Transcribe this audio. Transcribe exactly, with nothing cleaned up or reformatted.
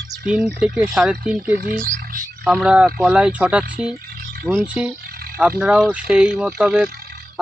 তিন থেকে সাড়ে তিন কেজি আমরা কলাই ছটাচ্ছি, গুনছি। আপনারাও সেই মোতাবেক।